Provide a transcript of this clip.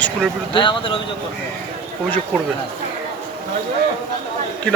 স্কুলের বিরুদ্ধে? হ্যাঁ, আমাদের অভিযোগ করবে। অভিযোগ করবে। কি?